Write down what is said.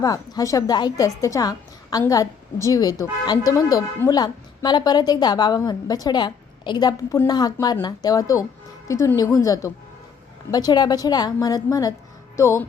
हा शब्द ऐकताच त्याच्या अंगात जीव येतो आणि तो म्हणतो, मुला, मला परत एकदा बाबा म्हण, बछड्या एकदा पुन्हा हाक मार ना. तेव्हा तो तिथून निघून जातो. बछड्या बछड्या म्हणत म्हणत तो.